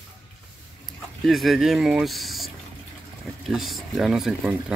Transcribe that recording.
Y seguimos. Aquí ya nos encontramos.